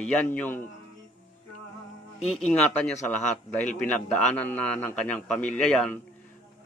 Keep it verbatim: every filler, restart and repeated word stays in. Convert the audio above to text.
Yan yung iingatan niya sa lahat dahil pinagdaanan na ng kanyang pamilya yan.